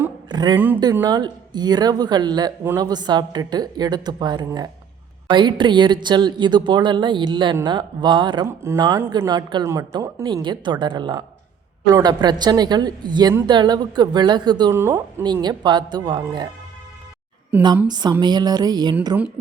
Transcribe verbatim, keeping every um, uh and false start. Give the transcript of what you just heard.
ரெண்டு நாள் இரவுகளில் உணவு சாப்பிட்டுட்டு எடுத்து பாருங்கள். வயிற்று எரிச்சல் இது போலெல்லாம் இல்லைன்னா வாரம் நான்கு நாட்கள் மட்டும் நீங்கள் தொடரலாம். உங்களோட பிரச்சனைகள் எந்த அளவுக்கு விலகுதுன்னு நீங்கள் பார்த்து வாங்க. நம் சமையலறை என்றும்.